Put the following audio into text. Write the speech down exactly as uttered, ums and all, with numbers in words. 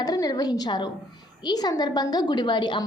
నిర్వహించారు. ఈ సందర్భంగా గుడివాడి.